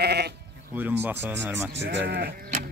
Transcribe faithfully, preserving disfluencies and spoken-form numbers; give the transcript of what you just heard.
Buyurun baxın, hörmətli izləyicilər.